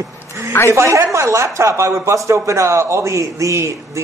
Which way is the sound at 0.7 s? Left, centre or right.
Right.